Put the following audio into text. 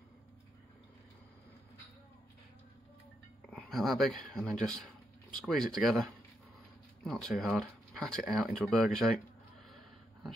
About that big, and then just squeeze it together, not too hard, pat it out into a burger shape. That